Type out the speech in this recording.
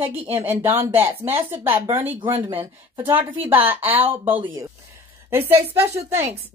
Peggy M. and Don Batts. Mastered by Bernie Grundman. Photography by Al Beaulieu. They say special thanks.